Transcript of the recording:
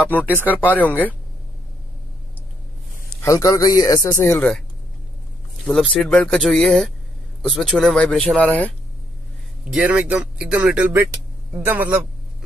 आप नोटिस कर पा रहे होंगे हल्का हल्का ये ऐसे ऐसे हिल रहा है, मतलब सीट बेल्ट का जो ये है उसमें छूने में वाइब्रेशन आ रहा है। गियर में एकदम एकदम लिटिल बिट, एकदम मतलब।